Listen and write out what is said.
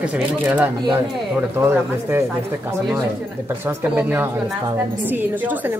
Que se viene aquí a la demanda, sobre todo de este caso, ¿no? De personas que han venido al Estado, ¿no? Sí, nosotros tenemos.